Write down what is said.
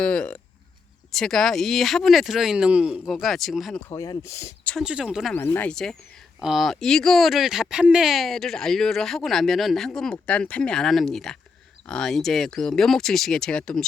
제가 이 화분에 들어있는 거가 지금 한 거의 한 1000주 정도 남았나 이제. 이거를 다 판매를 완료를 하고 나면은 황금목단 판매 안 합니다. 이제 그 묘목 증식에 제가 좀.